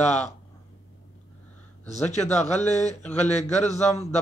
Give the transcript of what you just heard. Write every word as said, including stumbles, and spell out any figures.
زه چې دا غلې غلې ګرځم د.